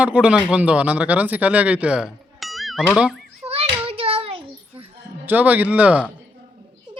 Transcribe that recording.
Note ಕೊಡು ನಂಗೊಂದು, ನನ್ನ ಕರೆನ್ಸಿ ಖಾಲಿ ಆಗೈತೆ. ಅಲ್ಲೋಡು, ಜೋಬಾಗಿಲ್ಲ.